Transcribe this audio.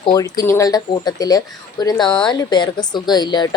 കോഴിക്കുഞ്ഞുങ്ങളുടെ കൂട്ടത്തിൽ ഒരു 4 പേർക്ക് സുഖമില്ല കേട്ടോ.